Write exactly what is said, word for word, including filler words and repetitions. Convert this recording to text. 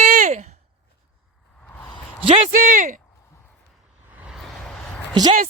Jesse! Jesse!